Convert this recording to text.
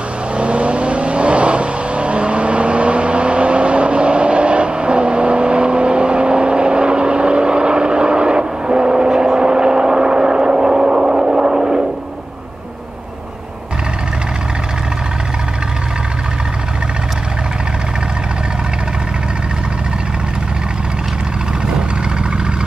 (no speech)